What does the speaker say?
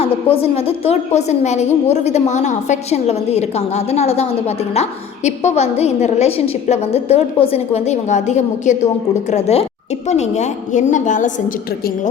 அந்த பர்சன் வந்து third person மேலேயும் ஒரு விதமான அஃபெக்ஷனில் வந்து இருக்காங்க. அதனால தான் வந்து பார்த்திங்கன்னா இப்போ வந்து இந்த ரிலேஷன்ஷிப்பில் வந்து தேர்ட் பர்சனுக்கு வந்து இவங்க அதிக முக்கியத்துவம் கொடுக்குறது. இப்போ நீங்கள் என்ன வேலை செஞ்சிட்ருக்கீங்களோ